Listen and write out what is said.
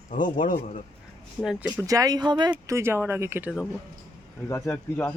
হোক, বড় হোক। না, যাই হবে তুই যাওয়ার আগে কেটে দেবো। এই গাছে আর কিছু আছে?